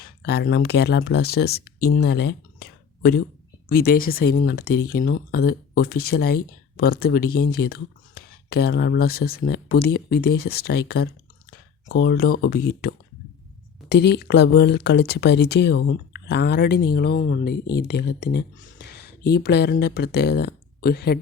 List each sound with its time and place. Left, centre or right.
0.2 s speech: left
13.9 s speech: left